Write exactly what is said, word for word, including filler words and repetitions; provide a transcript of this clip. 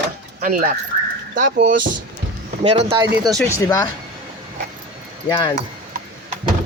Unlock. Tapos, meron tayo dito switch, di ba? Yan.